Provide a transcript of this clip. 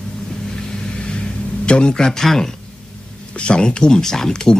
จนกระทั่ง2 ทุ่ม 3 ทุ่ม